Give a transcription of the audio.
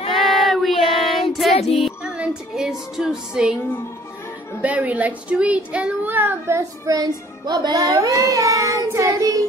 Berry and Teddy. Talent is to sing. Berry likes to eat and we're best friends. We're Berry and Teddy.